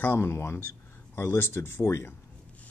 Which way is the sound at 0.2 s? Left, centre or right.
Left.